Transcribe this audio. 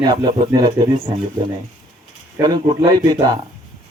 आपल्या पत्नीला कधीच सांगितलं नाही, कारण कुठलाही पिता.